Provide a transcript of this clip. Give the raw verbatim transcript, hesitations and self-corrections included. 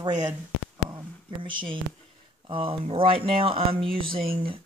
thread, um, your machine. Um, right now I'm using